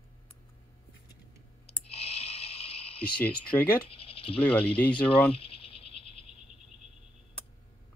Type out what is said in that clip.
You see it's triggered, the blue LEDs are on.